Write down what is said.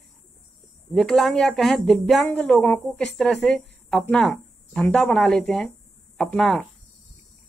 विकलांग या कहें दिव्यांग लोगों को किस तरह से अपना धंधा बना लेते हैं, अपना।